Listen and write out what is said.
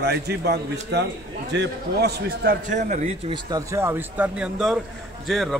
રાયજીબાગ વિસ્તાર જે પોશ વિસ્તાર છે અને રીચ વિસ્તાર છે, આ વિસ્તારની અંદર જે